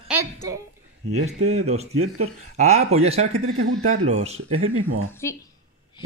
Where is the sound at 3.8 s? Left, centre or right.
Right.